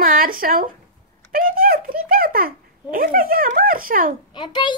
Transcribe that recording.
Маршал. Привет, ребята! Это я, Маршал. Это